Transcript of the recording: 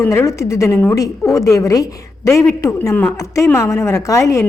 ನರಳುತ್ತಿದ್ದುದನ್ನು ನೋಡಿ, ಓ ದೇವರೇ, ದಯವಿಟ್ಟು ನಮ್ಮ ಅತ್ತೆ ಮಾವನವರ ಕಾಯಿಲೆಯನ್ನು.